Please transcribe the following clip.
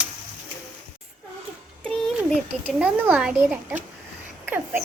നമുക്ക് ഇത്രയും ഇത് ഇട്ടിട്ടുണ്ട്. ഒന്ന് വാടിയതാട്ടോ, കുഴപ്പമില്ല.